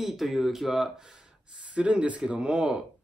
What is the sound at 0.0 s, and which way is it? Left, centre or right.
Speech, centre.